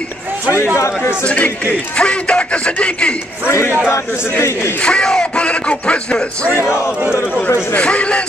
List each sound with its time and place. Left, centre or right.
0.7 s a man's voice: left
1.2 s speech: left
3.4 s speech: left
4.8 s speech: centre
7.7 s speech: left